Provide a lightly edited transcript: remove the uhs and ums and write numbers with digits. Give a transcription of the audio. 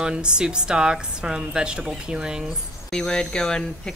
Soup stocks from vegetable peelings. We would go and pick